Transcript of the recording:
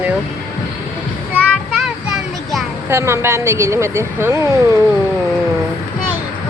İstersen sen de gel. Tamam, ben de geleyim hadi. Hey.